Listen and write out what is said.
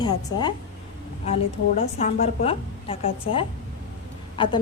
घ्यायचा आहे आणि थोडा सांबार पण टाकायचा आहे. आता.